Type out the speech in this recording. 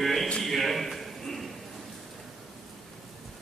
员议员。